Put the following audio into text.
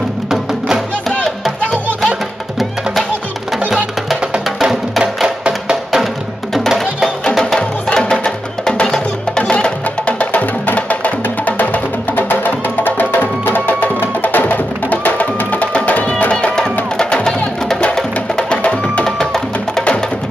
(no speech)